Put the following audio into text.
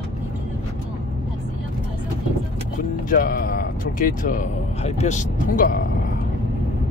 군자 톨게이트 하이패스 통과.